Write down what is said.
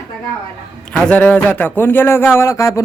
गावाला. हजार वेळा जाता. कोण गेलं गावाला काय पण.